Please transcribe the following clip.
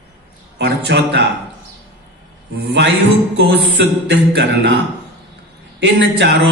और चौथा वायु को शुद्ध करना। इन चारों।